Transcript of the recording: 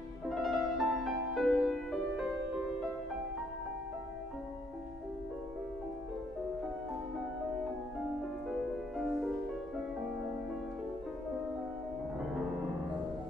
(no speech)